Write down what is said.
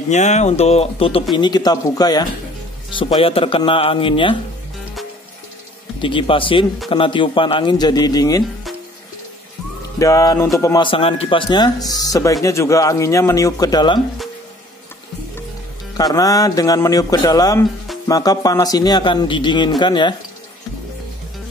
Untuk tutup ini kita buka ya, supaya terkena anginnya. Dikipasin, kena tiupan angin jadi dingin. Dan untuk pemasangan kipasnya, sebaiknya juga anginnya meniup ke dalam. Karena dengan meniup ke dalam, maka panas ini akan didinginkan ya.